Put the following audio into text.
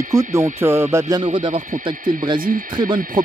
Écoute, donc bien heureux d'avoir contacté le Brésil, très bonne.